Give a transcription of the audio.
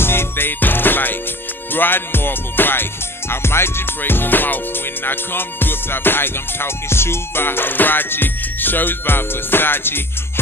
Shit they don't like. Riding marble bike. I might just break them off when I come dripped up Ike. I'm talking shoes by Huarache, shirts by Versace.